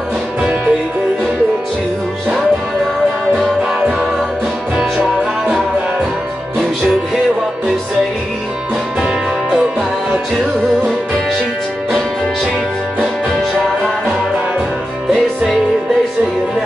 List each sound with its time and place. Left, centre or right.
0.4 s music: centre
9.6 s music: right